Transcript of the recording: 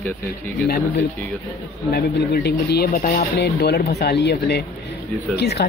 कैसे हैं? ठीक है। मैं भी ठीक है। मैं भी बिल्कुल ठीक। मुझे ये बताएं, आपने डॉलर फंसा लिए अपने? जी सर। किस खाते?